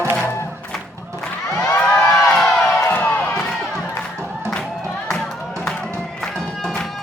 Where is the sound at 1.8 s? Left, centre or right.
Centre.